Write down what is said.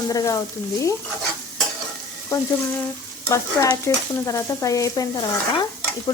తొందరగా అవుతుంది. కొంచెం పసుపు యాడ్ చేసుకున్న తర్వాత ఫ్రై అయిపోయిన తర్వాత ఇప్పుడు.